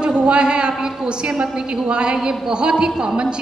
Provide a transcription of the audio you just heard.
जो हुआ है, आप ये कोसिए मत नहीं कि हुआ है, ये बहुत ही कॉमन।